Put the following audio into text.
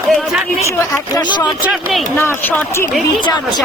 কিছু একটা সঠিক না, সঠিক বিচার।